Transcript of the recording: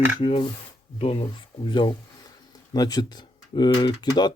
Що я донорську взяв. Значить, кидати.